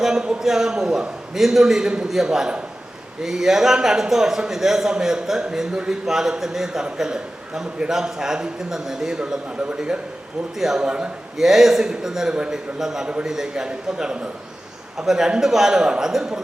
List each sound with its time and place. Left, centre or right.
0.0 s a man's voice: centre
11.3 s a man's voice: centre